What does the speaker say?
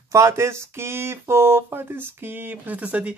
Fate schifo, fate schifo. Siete stati